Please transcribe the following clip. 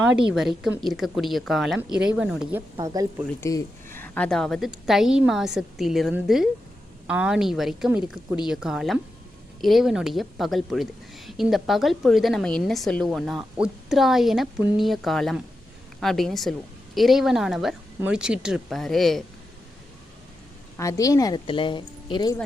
ஆடி வரைக்கும் இருக்கக்கூடிய காலம் இறைவனுடைய பகல் பொழுது. அதாவது தை மாசத்திலிருந்து ஆனி வரைக்கும் இருக்கக்கூடிய காலம் இறைவனுடைய பகல் பொழுது. இந்த பகல் பொழுதை நம்ம என்ன சொல்லுவோம்னா உத்தராயண புண்ணிய காலம் அப்படின்னு சொல்லுவோம். இறைவனானவர் முழிச்சிட்டு இருப்பார். அதே நேரத்தில் இறைவன்.